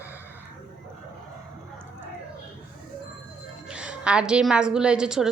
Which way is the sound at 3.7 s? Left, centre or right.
Centre.